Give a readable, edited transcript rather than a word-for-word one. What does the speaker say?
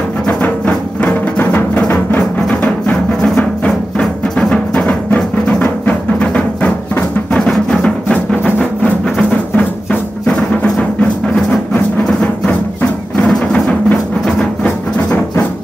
(no speech)